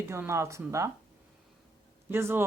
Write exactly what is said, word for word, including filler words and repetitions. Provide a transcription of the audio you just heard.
Videonun altında yazılı.